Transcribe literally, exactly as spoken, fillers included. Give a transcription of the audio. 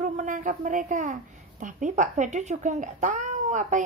Menangkap mereka. Tapi Pak Badut juga nggak tahu apa.